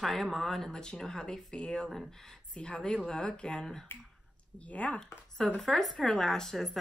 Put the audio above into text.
Try them on and let you know how they feel and see how they look, and yeah. So the first pair of lashes that